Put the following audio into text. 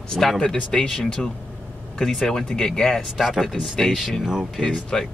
Stopped at the station too, because he said went to get gas. Stopped at the station. Okay. Pissed like.